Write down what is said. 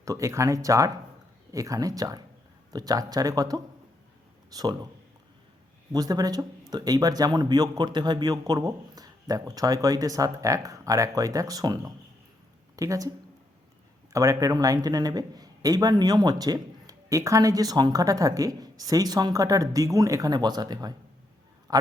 তো এখানে 4, এখানে 4, তো 4 4-এ কত? 16। বুঝতে পেরেছো? তো এইবার যেমন বিয়োগ করতে হয় বিয়োগ করব। দেখো 6 কয়তে 7 1, আর 1 কয়তে 1 0, ঠিক আছে? আবার একটা এরকম লাইন টেনে নেবে। এইবার নিয়ম হচ্ছে এখানে যে সংখ্যাটা থাকে সেই সংখ্যাটার দ্বিগুণ এখানে বসাতে হয়।